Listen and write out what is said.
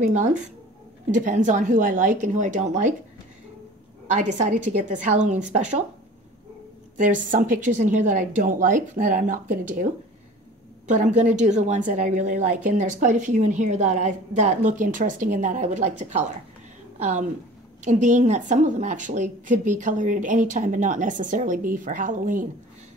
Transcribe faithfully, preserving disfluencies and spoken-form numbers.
Month. It depends on who I like and who I don't like. I decided to get this Halloween special. There's some pictures in here that I don't like, that I'm not gonna do, but I'm gonna do the ones that I really like. And there's quite a few in here that I that look interesting and that I would like to color. Um, and being that some of them actually could be colored at any time and not necessarily be for Halloween.